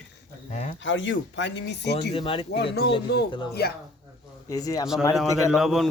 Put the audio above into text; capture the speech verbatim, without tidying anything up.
হ্যাঁ। How are you? Finding me city. Well, no, no, yeah. এই যে আমরা মাটির থেকে আমাদের লবণ।